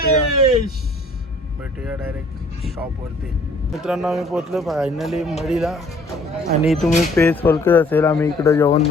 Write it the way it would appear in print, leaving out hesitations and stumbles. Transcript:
भेटूया डायरेक्ट शॉपवरती. मित्रांनो, आम्ही पोचलो फायनली मढीला आणि तुम्ही फेस ओळखत असेल, आम्ही इकडं जेवण.